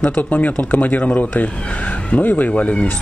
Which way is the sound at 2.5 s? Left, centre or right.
Left.